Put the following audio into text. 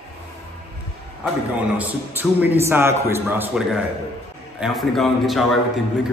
I be going on too many side quests, bro. I swear to God. Hey, I'm finna go and get y'all right with the blinker.